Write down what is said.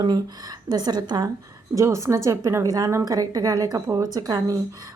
దశరథ, జ్యోత్స్న చెప్పిన విధానం కరెక్ట్గా లేకపోవచ్చు, కానీ.